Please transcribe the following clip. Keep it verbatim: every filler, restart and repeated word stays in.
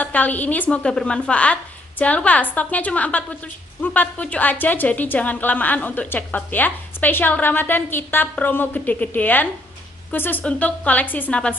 Kali ini semoga bermanfaat. Jangan lupa stoknya cuma empat pucuk, empat pucuk aja, jadi jangan kelamaan untuk check out ya. Spesial Ramadan kita promo gede-gedean khusus untuk koleksi senapan.